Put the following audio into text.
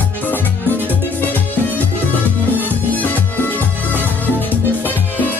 (no speech)